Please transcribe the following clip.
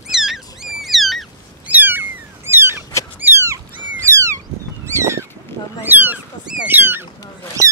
Она их сейчас таскать будет назад.